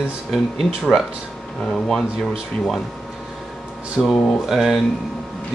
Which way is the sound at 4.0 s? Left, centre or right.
Centre.